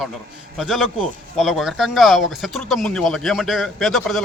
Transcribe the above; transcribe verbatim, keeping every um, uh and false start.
ఉన్నారు. ప్రజలకు వాళ్ళకు ఒక రకంగా ఒక శత్రుత్వం ఉంది వాళ్ళకి. ఏమంటే పేద ప్రజలకు.